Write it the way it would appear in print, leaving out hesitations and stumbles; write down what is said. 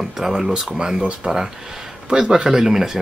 Encontraba los comandos para pues bajar la iluminación.